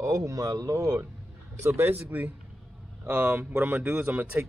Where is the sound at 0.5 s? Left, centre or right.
Right.